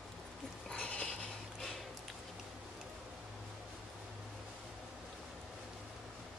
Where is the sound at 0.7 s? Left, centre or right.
Left.